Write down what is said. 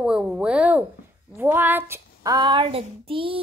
Whoa, whoa. What are these?